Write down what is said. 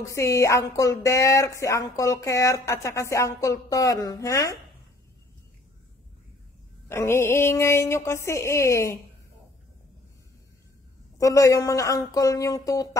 Si Uncle Dirk, si Uncle Kurt, at saka si Uncle Ton, ha? Ang iingay nyo kasi eh. Tuloy yung mga uncle nyong tuta.